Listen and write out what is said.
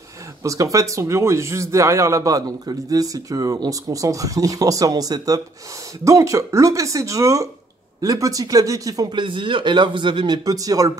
Parce qu'en fait, son bureau est juste derrière là-bas. Donc l'idée, c'est que on se concentre uniquement sur mon setup. Donc, le PC de jeu, les petits claviers qui font plaisir. Et là, vous avez mes petits roleplay.